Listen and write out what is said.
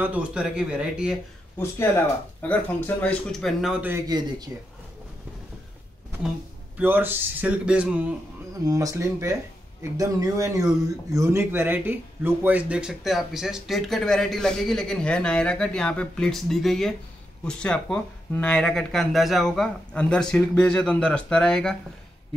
तो उस तरह की वेराइटी है। उसके अलावा अगर फंक्शन वाइज कुछ पहनना हो तो एक ये देखिए, pure silk base muslin पे एकदम new and unique variety. Look wise देख सकते हैं आप इसे। Straight cut variety लगेगी लेकिन है नायरा कट। यहाँ पे प्लीट्स दी गई है, उससे आपको नायरा कट का अंदाजा होगा। अंदर सिल्क बेस है तो अंदर अस्तर आएगा।